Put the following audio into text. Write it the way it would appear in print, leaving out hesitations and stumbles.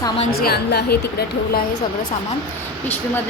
सामान जे आणलं आहे तिकडे ठेवलं आहे सगळं सामान पिशवीमध्ये.